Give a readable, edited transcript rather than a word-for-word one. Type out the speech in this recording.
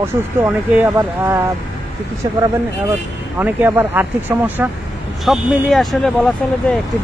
অসুস্থ, অনেকে আবার চিকিৎসা করাবেন, আবার অনেকে আবার আর্থিক সমস্যা, সব মিলিয়ে আসলে বলা চলে যে একটি।